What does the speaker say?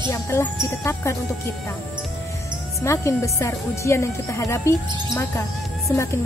yang telah ditetapkan untuk kita. Semakin besar ujian yang kita hadapi, maka semakin